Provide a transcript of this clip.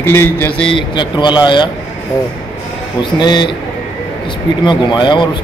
निकली, जैसे ही ट्रैक्टर वाला आया उसने स्पीड में घुमाया और उस।